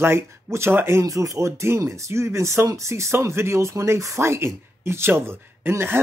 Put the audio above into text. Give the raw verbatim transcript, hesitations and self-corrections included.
Like, which are angels or demons. You even some see some videos when they fighting each other in the heavens.